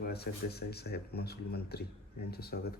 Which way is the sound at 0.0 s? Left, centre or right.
Left.